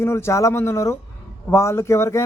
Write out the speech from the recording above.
వాళ్ళు చాలామంది ఉన్నారు. వాళ్ళకి ఎవరికైనా.